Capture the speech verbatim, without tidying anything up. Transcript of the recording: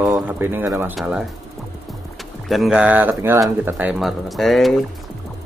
H P ini nggak ada masalah dan nggak ketinggalan kita timer. Oke.